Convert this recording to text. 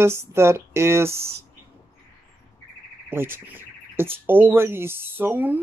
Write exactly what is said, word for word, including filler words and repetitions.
That is, wait, it's already sewn.